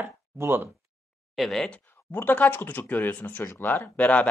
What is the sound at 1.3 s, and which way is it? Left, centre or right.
Speech, centre.